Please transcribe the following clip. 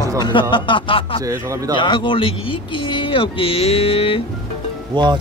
죄송합니다. 죄송합니다. 약 올리기 있기 없기. 와.